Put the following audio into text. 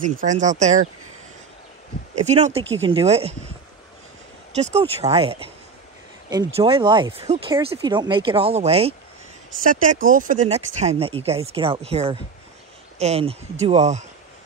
Friends out there, if you don't think you can do it, just go try it. Enjoy life. Who cares if you don't make it all the way? Set that goal for the next time that you guys get out here and do a